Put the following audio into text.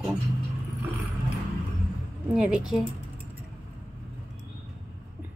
ये देखिए।